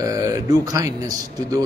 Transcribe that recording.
Do kindness to those.